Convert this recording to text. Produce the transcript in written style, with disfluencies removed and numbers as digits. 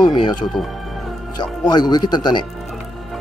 처음이에요, 저도. 자, 와, 이거 왜 이렇게 단단해?